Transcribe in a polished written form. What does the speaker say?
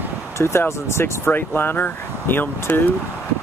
2006 Freightliner M2.